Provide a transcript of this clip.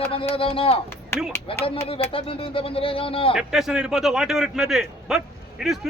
ಬಂದಿರೋದವನು. ನಿಮ್ಮ ವೆಟರ್ನರಿ ಇಂದ ಬಂದಿರೋದವನು. ಡೆಪ್ಟೇಷನ್ ಇರ್ಬೋದು, whatever it may be, but it is.